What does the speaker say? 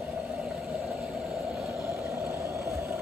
(no speech)